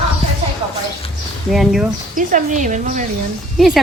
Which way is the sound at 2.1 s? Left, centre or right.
Right.